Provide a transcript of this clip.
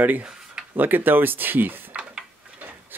Ready? Look at those teeth.